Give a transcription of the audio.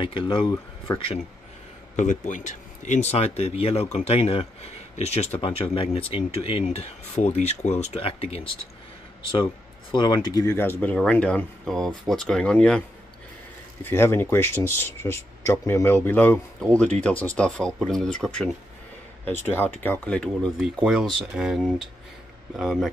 Make a low friction pivot point. Inside the yellow container is just a bunch of magnets end to end for these coils to act against. So I thought I wanted to give you guys a bit of a rundown of what's going on here. If you have any questions, just drop me a mail below. All the details and stuff I'll put in the description as to how to calculate all of the coils and